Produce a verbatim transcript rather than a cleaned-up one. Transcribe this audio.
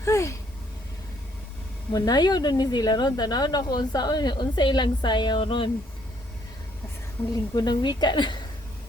Ay. Munayaw na ni sila ron. Tanaw na ko unsa unsa ilang sayaw ron. Asa ang Linggo ng Wika na.